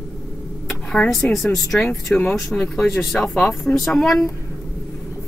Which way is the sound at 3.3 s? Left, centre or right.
Centre.